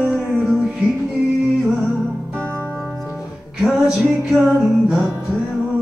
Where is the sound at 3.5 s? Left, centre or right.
Centre.